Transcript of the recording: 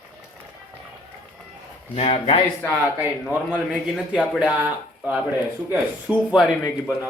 ને ગાઈસ, આ કઈ નોર્મલ મેગી નથી. આપણે આ આપણે શું કહેવાય, સૂપ વાળી મેગી બનાવ.